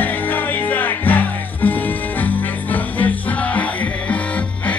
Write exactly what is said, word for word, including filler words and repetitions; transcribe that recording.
No i zagramy, więc.